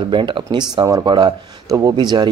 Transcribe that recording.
Band अपनी सामर पड़ा तो वो भी जारी।